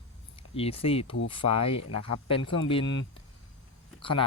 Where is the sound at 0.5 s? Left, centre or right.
Centre.